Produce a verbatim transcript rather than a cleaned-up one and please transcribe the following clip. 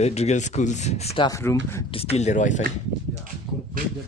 Drugyel School's staff room to steal their Wi-Fi. Yeah, I'm gonna break.